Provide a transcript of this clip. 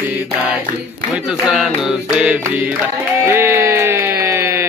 Felicidade, muitos anos de vida.